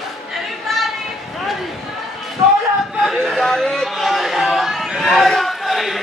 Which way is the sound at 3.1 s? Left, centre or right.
Centre.